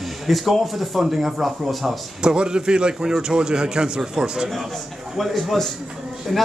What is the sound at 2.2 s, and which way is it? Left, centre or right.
A man's voice, right.